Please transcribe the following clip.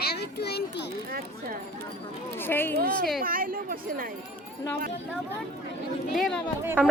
আমি 20। আচ্ছা, সেই সে পাইলেও বসে নাই। দে বাবা। আমরা।